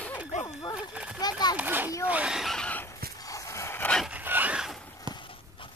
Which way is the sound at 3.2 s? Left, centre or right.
Left.